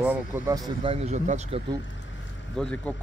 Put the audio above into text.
Ovamo kod nas je najniža tačka tu, dođe koliko.